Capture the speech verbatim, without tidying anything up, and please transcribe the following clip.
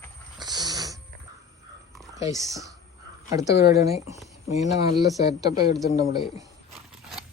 Guys, അടുത്ത പരിപാടിയാണ്. മീനെ നല്ല സെറ്റപ്പ് എടുത്തിട്ടുണ്ട് നമ്മൾ.